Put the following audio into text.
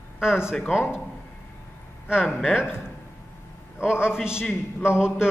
1 seconde, 1 mètre. On affiche la hauteur.